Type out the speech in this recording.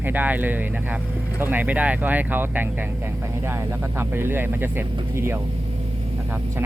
ให้ได้เลยนะครับ ตรงไหนไม่ได้ก็ให้เขาแต่งแต่งแต่งไปให้ได้ แล้วก็ทำไปเรื่อยๆ มันจะเสร็จทีเดียว นะครับชนะ